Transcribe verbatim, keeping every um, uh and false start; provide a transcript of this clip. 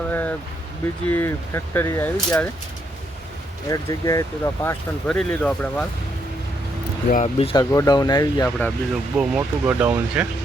હવે બીજી ફેક્ટરી આવી ગયા છે. એક જગ્યાએથી તો પાંચ ટન ભરી લીધો આપણે માલ. જો આ બીજા ગોડાઉન આવી ગયા આપણે. બીજું બહુ મોટું ગોડાઉન છે.